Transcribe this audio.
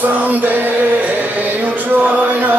Someday you'll join.